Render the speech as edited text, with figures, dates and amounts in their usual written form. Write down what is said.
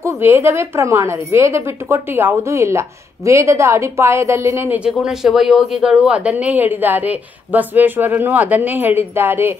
ವೇದವೇ ಪ್ರಮಾಣ ರೀ. ವೇದ ಬಿಟ್ಟುಕೊಟ್ಟು ಯಾವುದೂ ಇಲ್ಲ. ವೇದದ ಅಡಿಪಾಯದಲ್ಲಿನೇ ನಿಜಗುಣ ಶಿವಯೋಗಿಗಳು ಅದನ್ನೇ ಹೇಳಿದ್ದಾರೆ, ಬಸವೇಶ್ವರನು ಅದನ್ನೇ ಹೇಳಿದ್ದಾರೆ.